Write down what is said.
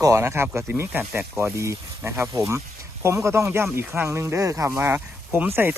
ก่อนะครับก็สิมีการแตกกอดีนะครับผมก็ต้องย้ำอีกครั้งหนึ่งเด้อครับว่าผมใส่